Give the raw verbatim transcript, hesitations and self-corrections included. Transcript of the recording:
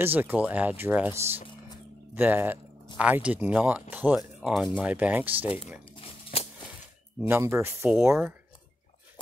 Physical address that I did not put on my bank statement. Number four.